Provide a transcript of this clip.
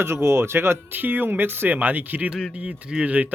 가지고 제가 T6 맥스에 많이 길이 들여져 있다.